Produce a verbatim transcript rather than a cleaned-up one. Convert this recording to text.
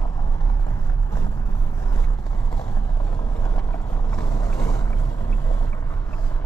(no speech)